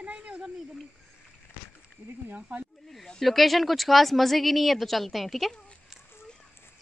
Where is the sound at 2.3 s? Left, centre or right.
Right.